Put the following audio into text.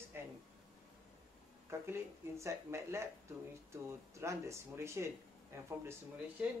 And calculate inside MATLAB to run the simulation, and from the simulation.